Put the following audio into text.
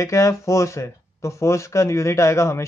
क्या है, फोर्स है, तो फोर्स का यूनिट आएगा हमेशा।